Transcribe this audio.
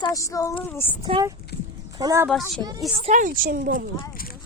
Beşiktaşlı olun, ister Fenerbahçeli, ister Cimbomlu.